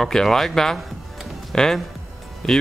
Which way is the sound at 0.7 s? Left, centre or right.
Centre.